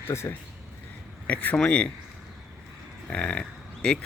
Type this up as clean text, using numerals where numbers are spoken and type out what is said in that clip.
করতেছে। এক সময়ে এই।